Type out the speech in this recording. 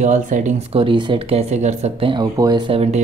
All settings को reset कैसे कर सकते हैं Oppo A70।